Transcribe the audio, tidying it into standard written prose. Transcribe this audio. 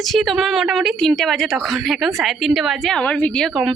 তোমার মোটামুটি 3টে বাজে তখন, এখন 3:30 বাজে। আমার ভিডিও।